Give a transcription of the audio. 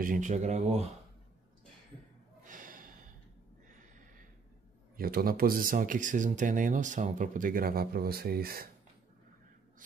A gente já gravou. E eu tô na posição aqui que vocês não têm nem noção pra poder gravar pra vocês.